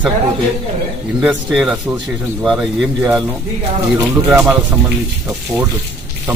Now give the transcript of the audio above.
పోతే industrial association ద్వారా ఏం చేయాలనో ఈ రెండు గ్రామాలకు సంబంధించిన పోర్టు.